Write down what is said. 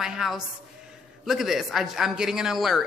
My house. Look at this. I'm getting an alert.